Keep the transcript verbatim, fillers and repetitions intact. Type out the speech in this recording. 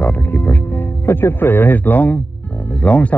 Keepers. Richard Freer, his long, his long.